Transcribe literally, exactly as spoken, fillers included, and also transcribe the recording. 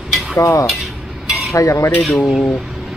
ก็ ถ้ายังไม่ได้ดู